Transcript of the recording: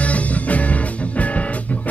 (no speech)